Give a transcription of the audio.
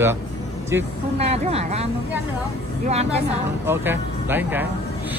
Được. Chứ Tuna chú Hải có ăn không? Ăn được không? Chú ăn cái nào? Ok, lấy một cái.